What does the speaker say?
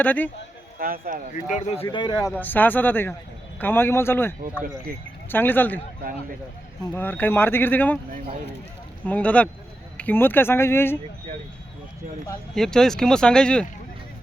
दाती? Inter तो सीधा ही रहा था. सहा सहा दात आहे का? कामा गिमाला चालू आहे? चांगली चालते. बरं, काही मारते गिरते का मग? मग दादा, किंमत काय सांगायची याची? 1.40 किंमत सांगायची होय.